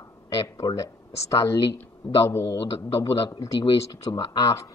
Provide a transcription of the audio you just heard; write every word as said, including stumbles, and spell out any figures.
Apple sta lì dopo, dopo da, di questo, insomma, ha.